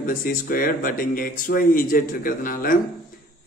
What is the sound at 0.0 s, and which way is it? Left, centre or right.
Speech, left.